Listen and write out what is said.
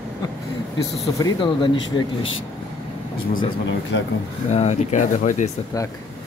Bist du zufrieden oder nicht wirklich? Ich muss erstmal damit klarkommen. Ja, Ricardo, heute ist der Tag.